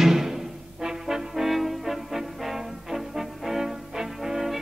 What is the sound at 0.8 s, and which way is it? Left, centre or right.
Trombone, centre.